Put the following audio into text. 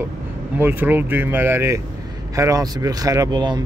Multirul düymələri hər hansı bir xərab olanda.